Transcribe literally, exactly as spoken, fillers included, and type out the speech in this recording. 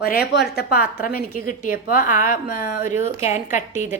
ഒരേപോലത്തെ പാത്രം എനിക്ക് കിട്ടിയപ്പോൾ ആ ഒരു can cut ചെയ്തിട്ട്.